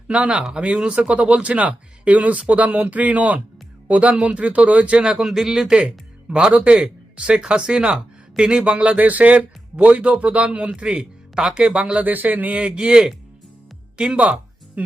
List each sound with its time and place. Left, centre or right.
0.1 s speech: right
5.1 s speech: centre
5.7 s speech: right
10.8 s speech: centre
12.0 s a man's voice: right
12.7 s speech: right
14.8 s speech: right